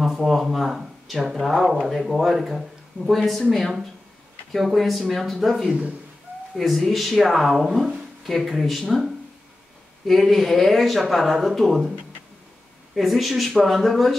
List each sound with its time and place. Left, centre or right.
0.0 s speech: centre
5.7 s speech: right
6.5 s speech: centre
12.9 s speech: centre